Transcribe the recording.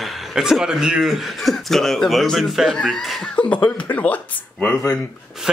It's got a new, it's got a woven fabric. Woven what? Woven.